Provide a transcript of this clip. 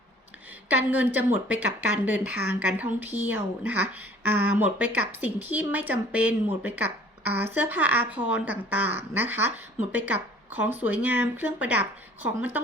การเงินจะหมดไปกับการเดินทางการท่องเที่ยวนะคะ หมดไปกับสิ่งที่ไม่จำเป็น หมดไปกับเสื้อผ้าอาภรณ์ต่างๆนะคะ หมดไปกับของสวยงามเครื่องประดับของมันต้อง